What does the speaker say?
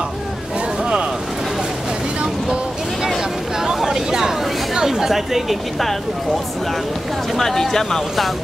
啊。你毋知这已经去大陆博士啊，这摆伫遮嘛有大。